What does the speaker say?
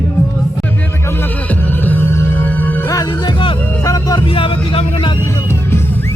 বিয়েতে কেমন লাগছে? না, এনজয় কর। সারা তোর বিয়ে হবে, তুই কেমন করে নাচবি?